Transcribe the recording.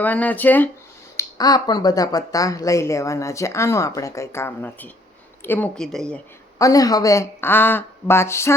લેવાના છે. આ પણ બધા પત્તા લઈ લેવાના છે. આનું આપણે કંઈ કામ નથી, એ મૂકી દઈએ. અને હવે આ બાદશાહ.